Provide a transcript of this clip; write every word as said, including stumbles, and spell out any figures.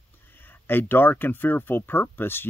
A dark and fearful purpose.